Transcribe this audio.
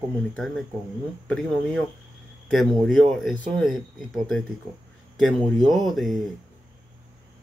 Comunicarme con un primo mío que murió, eso es hipotético, que murió de